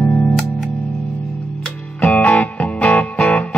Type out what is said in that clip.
(no speech)